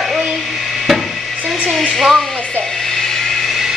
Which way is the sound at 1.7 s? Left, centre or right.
Centre.